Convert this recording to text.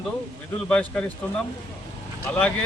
విధులు బహిష్కరిస్తున్నాం. అలాగే.